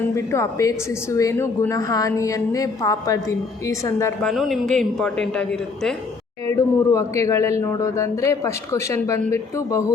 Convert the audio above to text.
ಬಂದ್ಬಿಟ್ಟು ಅಪೇಕ್ಷಿಸುವೇನು ಗುಣಹಾನಿಯನ್ನೇ ಪಾಪದಿಂ. ಈ ಸಂದರ್ಭನೂ ನಿಮಗೆ ಇಂಪಾರ್ಟೆಂಟ್ ಆಗಿರುತ್ತೆ. ಎರಡು ಮೂರು ವಾಕ್ಯಗಳಲ್ಲಿ ನೋಡೋದಂದರೆ, ಫಸ್ಟ್ ಕ್ವಶನ್ ಬಂದ್ಬಿಟ್ಟು ಬಹು.